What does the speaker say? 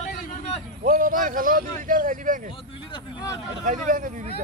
ও বাবা, খেলো, 2 লিটার খাইলিবা নে। খাইলিবা নে 2 লিটার।